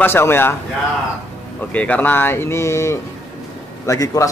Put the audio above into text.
Kuras ya Om ya? Ya. Oke, karena ini lagi kuras.